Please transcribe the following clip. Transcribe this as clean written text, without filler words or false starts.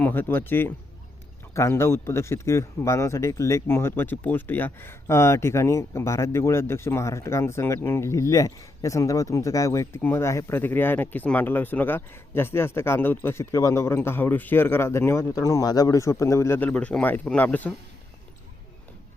महत्त्वाचे कांदा उत्पादक शेतकरी बांधवांसाठी एक लेख, महत्त्वाची पोस्ट या ठिकाणी भारत दिघोळे, अध्यक्ष, महाराष्ट्र कांदा संघटनेने लिहिली आहे. या संदर्भात तुमचं काय वैयक्तिक मत आहे, प्रतिक्रिया आहे, नक्कीच मांडायला विसरू नका. जास्तीत जास्त कांदा उत्पादक शेतकरी बांधवापर्यंत हा व्हिडिओ शेअर करा. धन्यवाद मित्रांनो, माझा व्हिडिओ शेवटपर्यंत बघितल्याबद्दल. व्हिडिओ माहितीपूर्ण अपडेट्स.